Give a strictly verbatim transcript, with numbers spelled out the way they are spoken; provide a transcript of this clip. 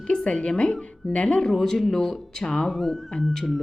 శల్యమై నెల రోజుల్లో చావు అంచుల్లో.